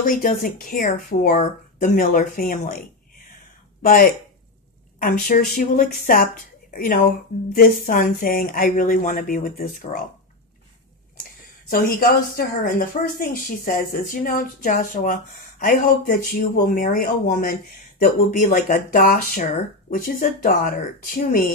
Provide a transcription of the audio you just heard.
Doesn't care for the Miller family. But I'm sure she will accept, you know, this son saying, I really want to be with this girl. So he goes to her, and the first thing she says is, you know, Joshua, I hope that you will marry a woman that will be like a dosher, which is a daughter, to me.